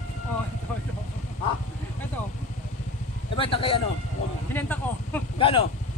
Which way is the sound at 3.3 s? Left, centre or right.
Centre.